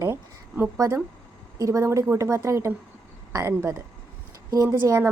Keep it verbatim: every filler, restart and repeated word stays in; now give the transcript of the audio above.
മുപ്പതും ഇരുപതും കൂടി കൂട്ടുമ്പോൾ എത്ര കിട്ടും? അൻപത്. ഇനി എന്ത് ചെയ്യാം?